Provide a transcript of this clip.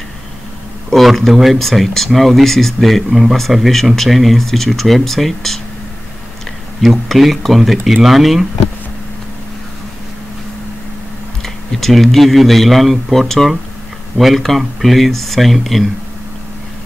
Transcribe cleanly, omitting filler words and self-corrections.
Or the website. Now this is the Mombasa Aviation Training Institute website. You click on the e-learning. It will give you the e-learning portal. Welcome, please sign in.